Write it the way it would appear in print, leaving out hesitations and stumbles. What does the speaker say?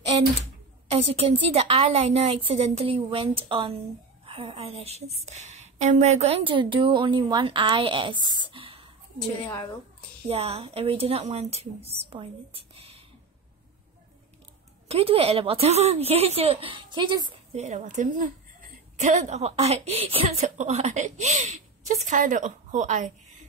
And as you can see, the eyeliner accidentally went on her eyelashes. And we're going to do only one eye as it's really horrible. Yeah, and we do not want to spoil it. Can we do it at the bottom? Can you just do it at the bottom? Color the whole eye. Color the whole eye. Just color the whole eye.